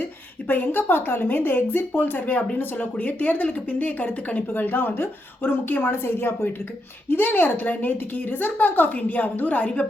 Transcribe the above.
இப்போ எங்கே பார்த்தாலுமே இந்த எக்ஸிட் போல் சர்வே அப்படின்னு சொல்லக்கூடிய தேர்தலுக்கு பிந்தைய கருத்து கணிப்புகள் தான் வந்து ஒரு முக்கியமான செய்தியாக போயிட்டு இருக்கு. இதே நேரத்தில் நேற்றுக்கு reserve bank of India வந்து ஒரு அறிவிப்பை